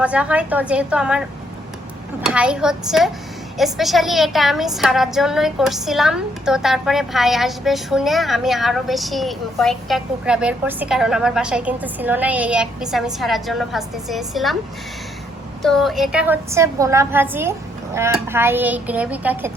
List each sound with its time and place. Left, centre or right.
0.0 s a woman's voice: centre
2.2 s a woman's voice: centre
15.6 s a woman's voice: centre